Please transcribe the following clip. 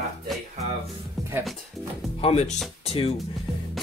They have kept homage to.